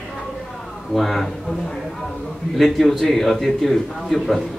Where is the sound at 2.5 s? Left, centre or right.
Centre.